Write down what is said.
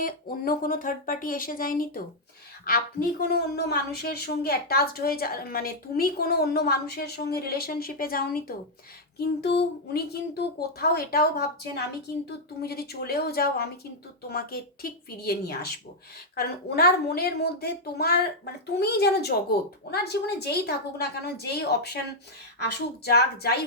অন্য কোনো third party এসে যায়নি তো? আপনি কোনো অন্য মানুষের সঙ্গে অ্যাটাচড হয়ে যা, মানে তুমি কোনো অন্য মানুষের সঙ্গে রিলেশনশিপে যাওনি তো? কিন্তু উনি কিন্তু কোথাও এটাও ভাবছেন, আমি কিন্তু, তুমি যদি চলেও যাও, আমি কিন্তু তোমাকে ঠিক ফিরিয়ে নিয়ে আসবো। কারণ ওনার মনের মধ্যে তোমার, মানে তুমিই যেন জগৎ। ওনার জীবনে যেই থাকুক না কেন, যেই অপশান আসুক যাক, যাই।